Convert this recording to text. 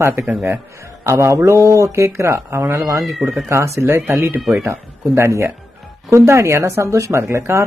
பாத்துக்கோங்க. அவ அவ்வளோ கேக்குறா, அவனால வாங்கி கொடுக்க காசு இல்லை, தள்ளிட்டு போயிட்டான் குந்தானிய. குந்தானி ஆனா சந்தோஷமா இருக்குல்ல, கார்.